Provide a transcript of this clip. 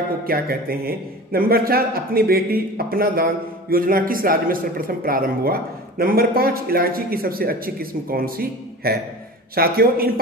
को क्या कहते हैं? नंबर 4, अपनी बेटी अपना दान योजना किस राज्य में सर्वप्रथम प्रारंभ हुआ? नंबर 5, इलायची की सबसे अच्छी किस्म कौन सी है? साथियों, इन